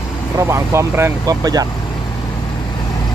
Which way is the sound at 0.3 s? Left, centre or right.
Right.